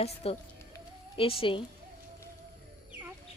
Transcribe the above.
ব্যস্ত এসেই।